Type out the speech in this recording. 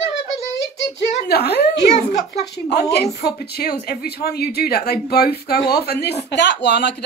Never believed, did you? No. He has got flashing balls. I'm getting proper chills every time you do that. They both go off, and that one I could.